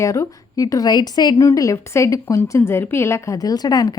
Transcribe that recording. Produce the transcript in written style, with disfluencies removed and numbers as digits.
ఇటు right side నుండి left side కొంచెం జరిపి ఇలా కదిల్చడానికి.